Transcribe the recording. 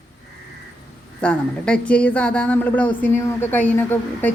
നമ്മൾ ടച്ച് ചെയ്യുക, സാധാ നമ്മൾ ബ്ലൗസിനും ഒക്കെ കയ്യിനൊക്കെ ടച്ച്.